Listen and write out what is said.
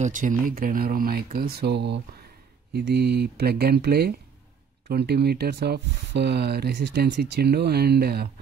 వచ్చింది గ్రెనరో mic. So ఇది plug and play, 20 meters of resistance ఇచ్చిండు అండ్.